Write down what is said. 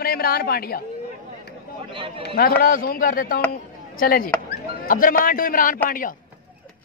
इमरान पांड्या, मैं थोड़ा जूम कर देता हूँ। चलें जी, अब्दुलरहमान टू इमरान पांड्या।